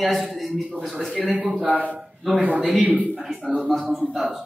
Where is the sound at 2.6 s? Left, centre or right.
Centre.